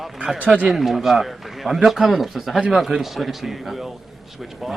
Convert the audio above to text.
갖춰진 뭔가 완벽함은 없었어요. 하지만 그래도 국가대표니까.